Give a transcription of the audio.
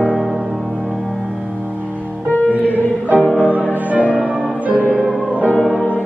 In Christ.